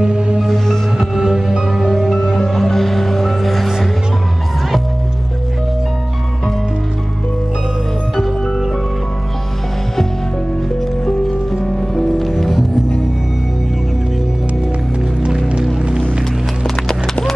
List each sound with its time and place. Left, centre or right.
0.9 s music: centre
1.8 s music: centre
11.1 s music: centre
16.8 s clip-clop: centre